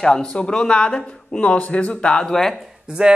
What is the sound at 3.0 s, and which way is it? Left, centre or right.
Speech, centre.